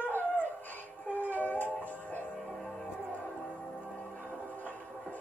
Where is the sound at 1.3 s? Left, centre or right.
Left.